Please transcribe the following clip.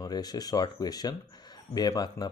રહેશે. Short question 2 માર્કના.